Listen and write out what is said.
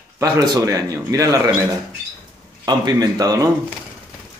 Pájaro de sobreaño. Mira la remera. Han pigmentado, ¿no?